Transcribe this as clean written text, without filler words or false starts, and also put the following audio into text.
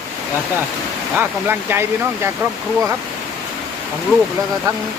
กำลังใจพี่น้องจากครอบครัวครับ ทั้งลูกแล้วก็ทั้ง